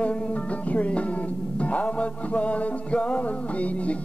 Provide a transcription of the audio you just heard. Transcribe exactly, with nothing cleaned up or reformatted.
The tree. How much fun it's gonna be to